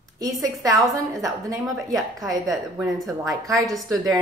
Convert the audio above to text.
E6000, is that the name of it? Yeah, Kai, that went into light. Kai just stood there.